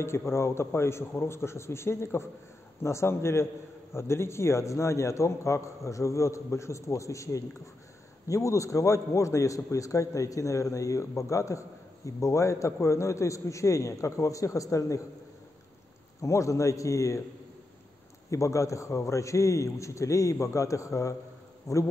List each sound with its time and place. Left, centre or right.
0.0 s a man's voice: left
16.2 s a man's voice: left
18.3 s a man's voice: left